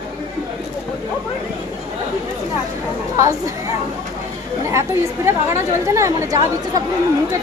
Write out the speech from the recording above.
মানে এত স্পিডে পাখাটা চলছে না, মানে যা দিচ্ছে সব পুরো মুখে।